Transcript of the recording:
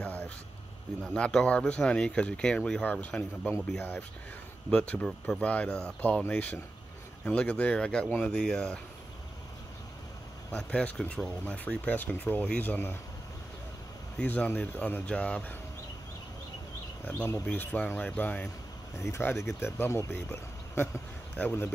Hives. You know, not to harvest honey, because you can't really harvest honey from bumblebee hives, but to provide pollination. And look at there, I got one of the my pest control, my free pest control. He's on the job. That bumblebee's flying right by him, and he tried to get that bumblebee, but that wouldn't have